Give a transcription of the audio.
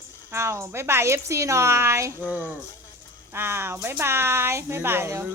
เอา bye bye FC หน่อย เออ อ้าว bye bye bye bye เร็ว